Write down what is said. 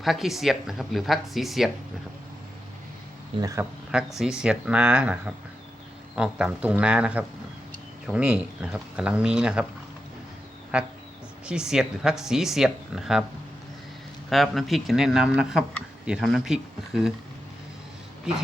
ผักขี้เสียดนะครับ หรือผักสีเสียดนะครับ นี่นะครับผักสีเสียดนานะครับ ออกตามตุงนานะครับ ช่วงนี้นะครับกำลังมีนะครับ ผักขี้เสียดหรือผักสีเสียดนะครับ ครับน้ำพริกจะแนะนำนะครับเดี๋ยวทำน้ำพริกก็คือ พริก